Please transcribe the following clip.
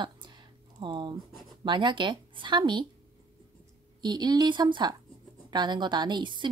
만약에 3이 이 1, 2, 3, 4라는 것 안에 있으면.